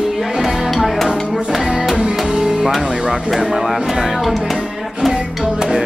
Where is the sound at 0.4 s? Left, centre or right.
Centre.